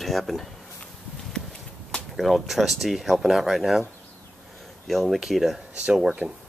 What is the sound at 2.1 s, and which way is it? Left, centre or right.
Speech, centre.